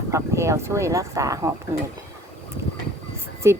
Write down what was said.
ผักแพวช่วยรักษาหอบหืด